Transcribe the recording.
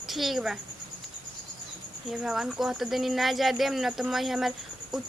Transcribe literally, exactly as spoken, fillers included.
ठीक बा। हे भगवान, कह तो देनी ना जाए देम न तो मैं हमार।